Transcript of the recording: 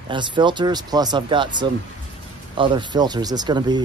as filters, plus I've got some other filters. It's gonna be